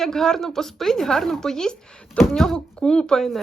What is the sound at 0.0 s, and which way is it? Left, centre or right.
A woman's voice, centre.